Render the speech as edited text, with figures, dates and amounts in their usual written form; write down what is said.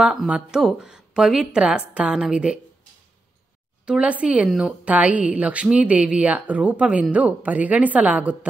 ಮತ್ತು ಪವಿತ್ರ ಸ್ಥಾನವಿದೆ. ತುಳಸಿಯನ್ನು ತಾಯಿ ಲಕ್ಷ್ಮೀದೇವಿಯ ರೂಪವೆಂದು ಪರಿಗಣಿಸಲಾಗುತ್ತದೆ.